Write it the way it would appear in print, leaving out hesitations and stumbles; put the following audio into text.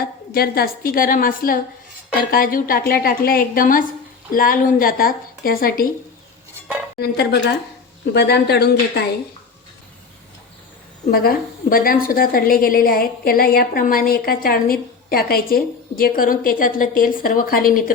जर जास्ती गरम असलं तर काजू टाकल्या टाकल्या एकदमच लाल होऊन जातात, त्यासाठी. नंतर बघा, बदाम तळून घेत आहे. बघा, बदामसुद्धा तळले गेलेले आहेत. त्याला याप्रमाणे एका चाळणीत टाकायचे, जे करून त्याच्यातलं तेल सर्व खाली नितरून.